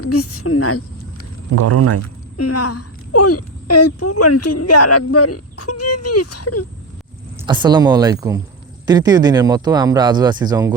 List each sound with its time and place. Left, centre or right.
0.0 s a woman's voice: left
1.5 s speech: right
2.4 s speech: left
7.3 s speech: centre